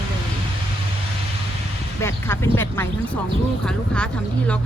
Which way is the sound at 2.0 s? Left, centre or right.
Centre.